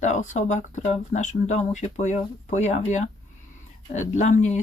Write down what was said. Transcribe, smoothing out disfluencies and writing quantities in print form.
Osoba, która w naszym domu się pojawia, dla mnie.